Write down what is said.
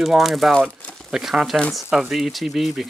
Long about the contents of the ETB.